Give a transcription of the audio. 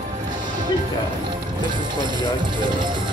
Peut-être pas en direct.